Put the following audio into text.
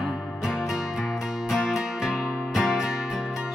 (no speech)